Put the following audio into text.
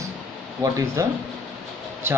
What is the